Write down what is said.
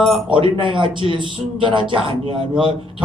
어린아이같이 순전하지 아니하면.